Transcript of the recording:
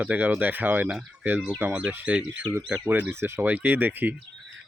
সাথে কারো দেখা হয় না। ফেসবুক আমাদের সেই সুযোগটা করে দিচ্ছে, সবাইকেই দেখি।